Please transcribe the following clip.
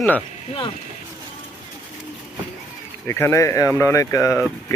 না। এখানে আমরা অনেক।